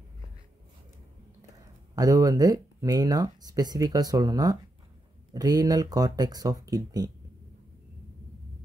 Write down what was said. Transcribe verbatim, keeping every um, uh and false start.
அது வந்து மெயினாக ஸ்பெசிஃபிக்காக சொல்லணும்னா renal cortex of kidney.